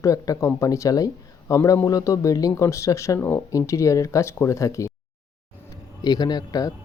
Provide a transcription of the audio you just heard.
একটা কোম্পানি চালাই। আমরা মূলত বিল্ডিং কনস্ট্রাকশন ও ইন্টেরিয়রের কাজ করে থাকি। এখানে একটা।